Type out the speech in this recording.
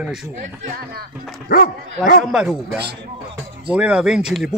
La Ciambaruga voleva vincere.